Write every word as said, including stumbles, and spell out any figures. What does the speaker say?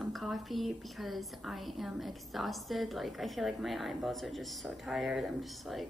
Coffee because I am exhausted. Like, I feel like my eyeballs are just so tired. I'm just like